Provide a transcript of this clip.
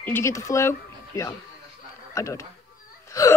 Did you get the flu? Yeah, I did.